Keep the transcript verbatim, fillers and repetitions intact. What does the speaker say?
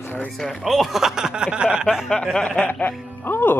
Sorry, sir. Oh! Oh!